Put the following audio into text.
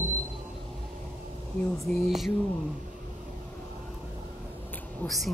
Eu vejo o